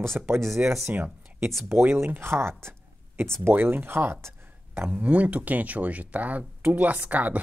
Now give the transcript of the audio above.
Você pode dizer assim, ó, "It's boiling hot. It's boiling hot." Tá muito quente hoje, tá tudo lascado.